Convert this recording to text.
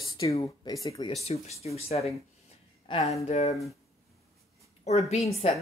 Stew, basically a soup stew setting, and or a bean set.